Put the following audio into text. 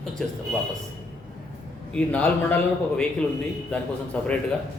వచ్చేస్తారు వాపస్. ఈ 4 మండలాలకు ఒక వెహికల్ ఉంది, దానికోసం సపరేట్గా.